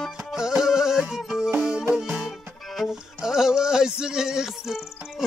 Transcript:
أوا قدام أوا يسغي.